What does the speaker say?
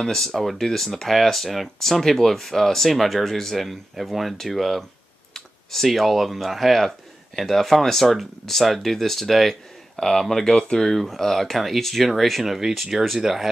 I would do this in the past, and some people have seen my jerseys and have wanted to see all of them that I have. And I finally decided to do this today. I'm going to go through kind of each generation of each jersey that I